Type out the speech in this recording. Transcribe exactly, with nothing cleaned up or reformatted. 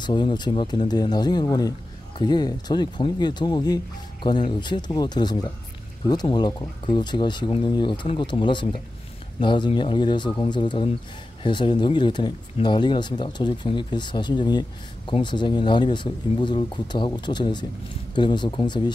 소형업체에 맡겼는데 나중에 보니 그게 조직폭력배 두목이 관여한 업체였다고 들었습니다. 그것도 몰랐고 그 업체가 시공능력이 없다는 것도 몰랐습니다. 나중에 알게 되어서 공사를 다른 회사에 넘기려 했더니 난리가 났습니다. 조직폭력배 사십여 명이 공사장에 난입해서 인부들을 구타하고 쫓아냈어요. 그러면서 공사비